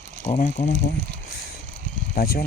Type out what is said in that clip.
กอมา กอมา กอมา ปลาช่อน